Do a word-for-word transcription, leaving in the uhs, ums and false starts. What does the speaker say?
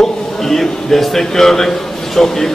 Çok iyi destek gördük, çok iyi.